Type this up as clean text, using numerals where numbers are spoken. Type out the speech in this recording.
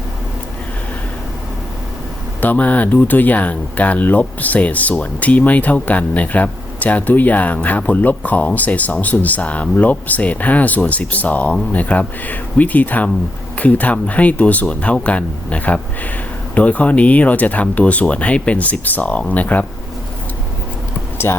ต่อมาดูตัวอย่างการลบเศษส่วนที่ไม่เท่ากันนะครับ จากตัวอย่างหาผลลบของเศษ2ส่วน3ลบเศษ5ส่วน12นะครับ วิธีทำคือทำให้ตัวส่วนเท่ากันนะครับ โดยข้อนี้เราจะทำตัวส่วนให้เป็น 12 นะครับ จา